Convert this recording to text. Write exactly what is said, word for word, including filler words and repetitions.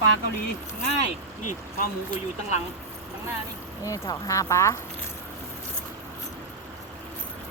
ปลาเกาหลีง่าย นี่ปลาหมูก็อยู่ตั้งหลังตั้งหน้านี่ นี่เจ้าหาปลา